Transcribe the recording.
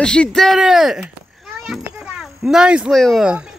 She did it! Now we have to go down. Nice, Layla.